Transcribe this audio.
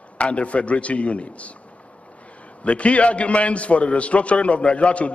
and the federating units. The key arguments for the restructuring of Nigeria.